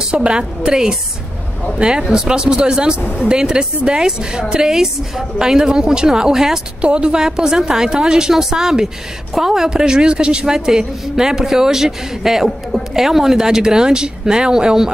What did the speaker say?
Sobrar 3. Né? Nos próximos 2 anos, dentre esses 10, 3 ainda vão continuar. O resto todo vai aposentar. Então a gente não sabe qual é o prejuízo que a gente vai ter, né? Porque hoje é uma unidade grande, né?